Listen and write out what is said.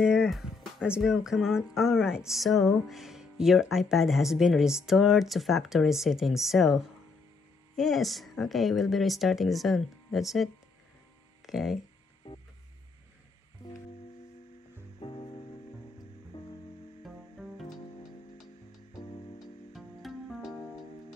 There, let's go, come on. All right, so your iPad has been restored to factory settings. So yes, okay, we'll be restarting soon. That's it. Okay.